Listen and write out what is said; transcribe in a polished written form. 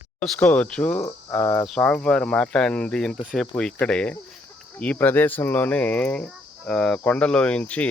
చూసుకోవచ్చు, స్వామివారు మాట్లాడింది ఇంతసేపు ఇక్కడే ఈ ప్రదేశంలోనే కొండలోంచి.